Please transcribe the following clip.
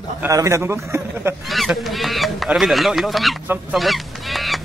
Aravinda Gungung. Aravinda, you know some word?